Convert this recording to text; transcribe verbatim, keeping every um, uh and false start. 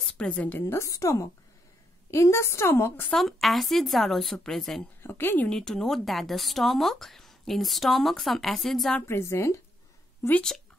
Present in the stomach. In the stomach, some acids are also present. Okay, you need to note that the stomach, in stomach, some acids are present which